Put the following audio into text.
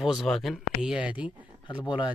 فولكسفاغن هي هادي، هاد البوله.